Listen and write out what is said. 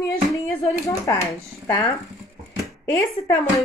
Minhas linhas horizontais, tá? Esse tamanho